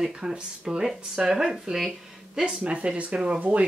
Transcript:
It kind of splits. So hopefully this method is going to avoid